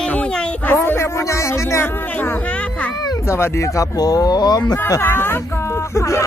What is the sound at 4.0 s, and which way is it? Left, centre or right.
Speech, left.